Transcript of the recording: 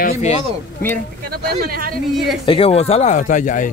Ni modo. Mire. Que no puedes manejar. Es que vos salado está allá.